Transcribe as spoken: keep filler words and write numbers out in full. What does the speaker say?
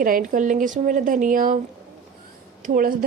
Grind कर लेंगे। इसमें मैंने धनिया थोड़ा सा।